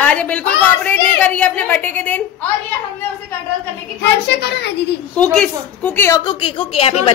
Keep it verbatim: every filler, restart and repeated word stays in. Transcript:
आज ये बिल्कुल कोऑपरेट नहीं कर रही है अपने बर्थडे के दिन। और ये हमने उसे कंट्रोल करने की हैंडशेक करो ना दीदी। कुकी कुकी और cookie cookie happy.